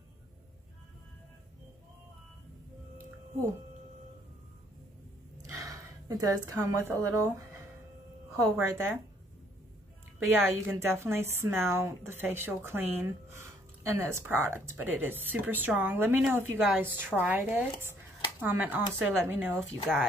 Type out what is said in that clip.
Ooh. It does come with a little hole right there. But yeah, you can definitely smell the facial clean in this product, but it is super strong. Let me know if you guys tried it. And also let me know if you guys